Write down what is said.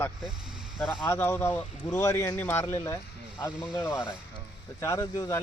लागते. तर आज आहोत गुरुवारी यांनी मारलेलं आहे, आज मंगळवार आहे, तर 4च दिवस झाले.